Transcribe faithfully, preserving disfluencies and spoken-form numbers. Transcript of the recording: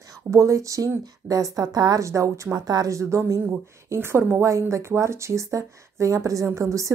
O boletim desta tarde, da última tarde do domingo, informou ainda que o artista vem apresentando